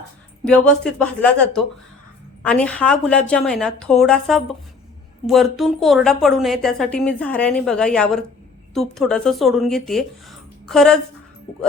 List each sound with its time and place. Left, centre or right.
0.4 s a woman's voice: centre